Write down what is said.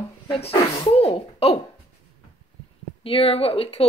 That's so cool. Oh, you're what we call